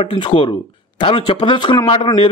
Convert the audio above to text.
పట్టించుకోరు. తాను చెప్పదలుచుకున్న మాటను నేరుగా.